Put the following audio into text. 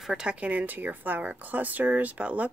For tucking into your flower clusters, but look